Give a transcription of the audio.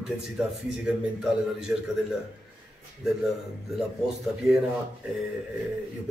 Intensità fisica e mentale alla ricerca della posta piena e io.